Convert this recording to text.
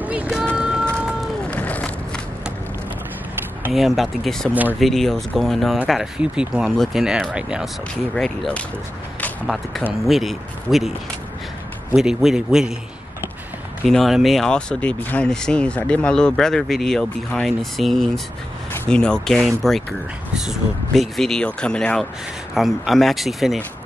We go! I am about to get some more videos going on. I got a few people I'm looking at right now, so get ready though, because I'm about to come with it, with it, with it, with it, with it. You know what I mean? I also did behind the scenes. I did my little brother video behind the scenes, you know, Game Breaker. This is a big video coming out. I'm actually finna